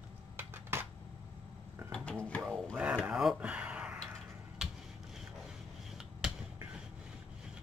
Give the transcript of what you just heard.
We'll roll that out.